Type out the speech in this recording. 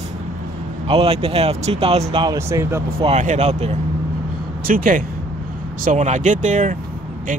I would like to have $2,000 saved up before I head out there. 2K. So when I get there and